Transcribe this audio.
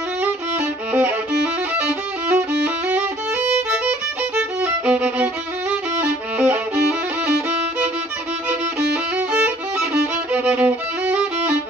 (no speech)